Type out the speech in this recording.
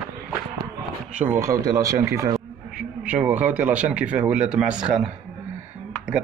شوفوا خوتي la chaîne كيفاه، شوفوا خوتي la chaîne كيفاه ولات مع السخانه.